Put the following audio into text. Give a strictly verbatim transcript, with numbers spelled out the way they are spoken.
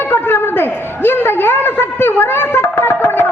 கோட்டிலிருந்து இந்த ஏழு சக்தி ஒரே சக்தியாக்கி.